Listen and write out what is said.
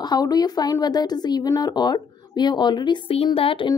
How do you find whether it is even or odd? We have already seen that in